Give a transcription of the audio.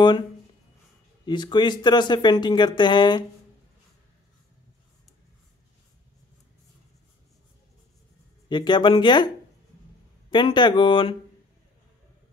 इसको इस तरह से पेंटिंग करते हैं। ये क्या बन गया? पेंटागन।